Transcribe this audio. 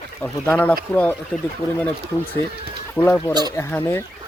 অল্প দানাটা পুরো অত্যধিক পরিমাণে ফুলছে। ফুলার পরে এখানে।